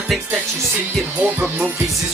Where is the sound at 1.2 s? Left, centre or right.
Right.